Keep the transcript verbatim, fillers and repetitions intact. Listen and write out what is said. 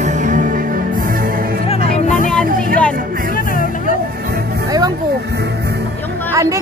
Team na ni Andy yan. Aywan ko. Andy.